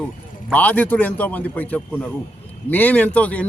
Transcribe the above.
బాధితులు ఎంతోమంది పోయి చెప్పుకున్నారు. మేము ఎన్నో.